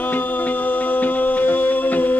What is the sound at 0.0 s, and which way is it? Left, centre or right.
Music, left.